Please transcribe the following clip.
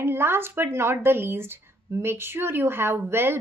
And last but not the least, make sure you have well